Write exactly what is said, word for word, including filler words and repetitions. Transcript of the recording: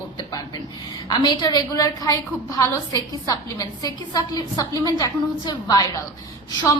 করতে পারবেন। আমি এটা রেগুলার খাই, খুব ভালো সেকি সাপ্লিমেন্ট। সেকি সাপ্লিমেন্ট এখন হচ্ছে ভাইরাল।